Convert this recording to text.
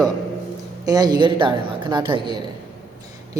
အိမ်ကရေခဲသေတ္တာထဲမှာခဏထိုက်ခဲ့တယ်။ ဒီ